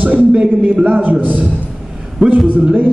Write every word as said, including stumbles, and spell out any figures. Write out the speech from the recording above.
Certain beggar named Lazarus, which was laid.